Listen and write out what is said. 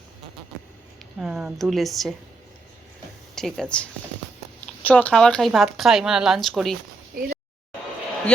হ্যাঁ, দুল এসছে। ঠিক আছে, চ খাবার খাই, ভাত খাই, মানে লাঞ্চ করি।